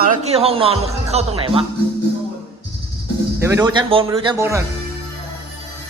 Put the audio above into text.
แล้วกี้ห้องนอนมันเข้าตรงไหนวะ เดี๋ยวไปดูชั้นบนไปดูชั้นบนหน่อย